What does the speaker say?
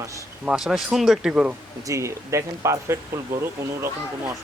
মাস। মাশাআল্লাহ, সুন্দর একটি গরু। জি, দেখেন পারফেক্ট ফুল গরু, কোনো রকম কোনো।